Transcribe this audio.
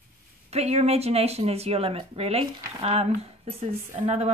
But your imagination is your limit, really. This is another one.